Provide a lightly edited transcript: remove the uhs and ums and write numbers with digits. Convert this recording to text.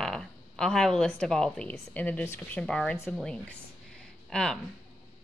I'll have a list of all these in the description bar and some links.